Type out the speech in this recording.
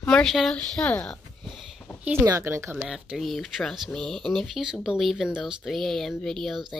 Marshadow, shut up. He's not gonna come after you, trust me. And if you believe in those 3 a.m. videos, then